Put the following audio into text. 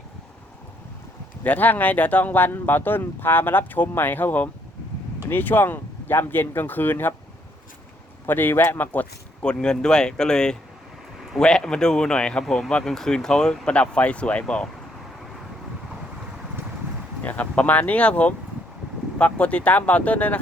เดี๋ยวถ้าไงเดี๋ยวตอนวันบ่าวต้นพามารับชมใหม่ครับผม อันนี้ช่วงยามเย็นกลางคืนครับ พอดีแวะมากดเงินด้วยก็เลย แวะมาดูหน่อยครับผมว่ากลางคืนเขาประดับไฟสวยบอก เนี่ยครับประมาณนี้ครับผม ฝากกดติดตามบ่าวต้นด้วยนะ